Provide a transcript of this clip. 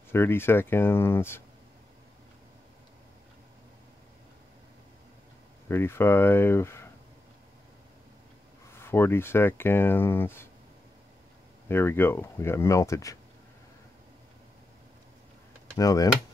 30 seconds, 35, 40 seconds. There we go. We got meltage. Now then,